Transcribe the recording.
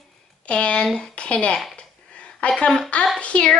and connect. I come up here.